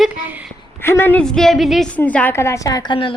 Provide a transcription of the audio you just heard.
Hemen izleyebilirsiniz arkadaşlar kanalımı.